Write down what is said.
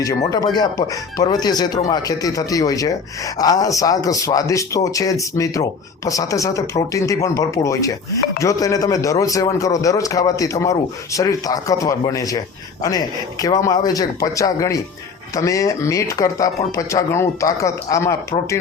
છે. મોટાભાગે આ પર્વતીય ક્ષેત્રોમાં આ ખેતી થતી હોય છે. આ શાક સ્વાદિષ્ટ તો છે જ મિત્રો, પણ સાથે સાથે પ્રોટીનથી પણ ભરપૂર હોય છે. જો તેને તમે દરરોજ સેવન કરો, દરરોજ ખાવાથી તમારું શરીર તાકતવર બને છે. અને કહેવામાં આવે છે કે 50 ગણી તમે મીટ કરતાં પણ 50 ગણું તાકાત આમાં પ્રોટીન.